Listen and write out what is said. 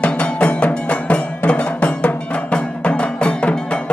(no speech)